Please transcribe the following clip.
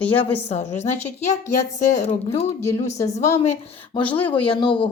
Я висаджую. Значить, як я це роблю, ділюся з вами. Можливо, я нового.